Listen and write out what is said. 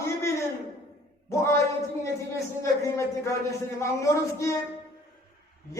İyi bilir. Bu ayetin neticesinde kıymetli kardeşlerim anlıyoruz ki.